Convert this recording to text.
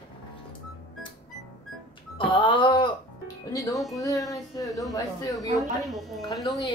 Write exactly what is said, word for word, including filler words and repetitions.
아, 언니 너무 고생했어요. 너무 맛있어요. 미역. 많이 먹어. 감동이에요.